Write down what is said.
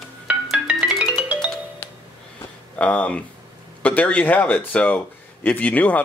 But there you have it. So if you knew how